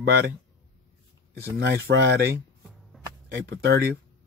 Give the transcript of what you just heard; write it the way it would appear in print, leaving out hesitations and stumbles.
Everybody, it's a nice Friday, April 30th.